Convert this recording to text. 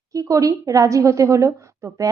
কি করি, রাজি হতে হলো। তো।